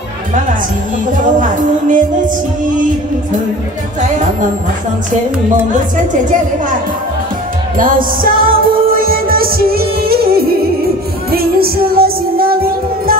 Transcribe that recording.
慢慢来，几道拂面的青藤，慢慢爬上前梦的跟姐姐你来。那上无言的细雨，淋湿了心那。